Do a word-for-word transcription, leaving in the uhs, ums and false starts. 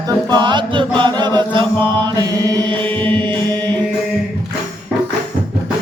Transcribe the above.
பார்த்து பரவசமானே.